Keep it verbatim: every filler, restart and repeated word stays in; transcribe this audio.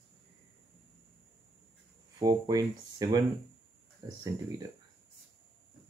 four point seven centimeter.